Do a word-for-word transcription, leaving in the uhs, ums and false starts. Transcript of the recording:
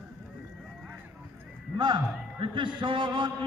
Ma, ikki shovag'on.